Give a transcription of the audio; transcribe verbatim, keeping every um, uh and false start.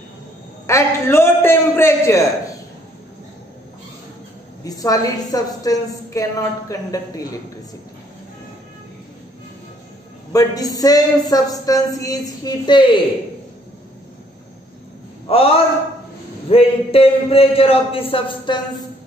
At low temperature, the solid substance cannot conduct electricity. But the same substance is heated or when temperature of the substance.